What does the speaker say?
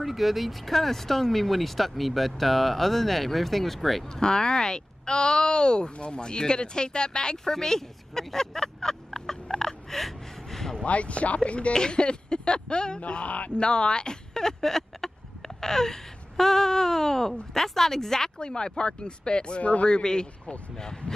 Pretty good. He kind of stung me when he stuck me, but other than that, everything was great. All right. Oh, Oh my goodness. You going to take that bag for me? Goodness gracious. A light shopping day? Not. Not. Oh, that's not exactly my parking space for Ruby. I figured it was close enough.